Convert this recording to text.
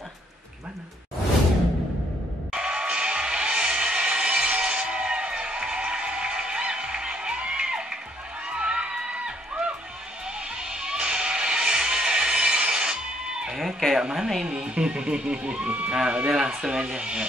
Gimana? Kayak mana ini? Nah, udah langsung aja.